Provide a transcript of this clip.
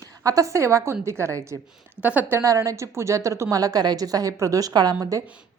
आता सेवा कोणती करायची? आता सत्यनारायणाची पूजा तर तुम्हाला करायचीच आहे प्रदोष काळामध्ये.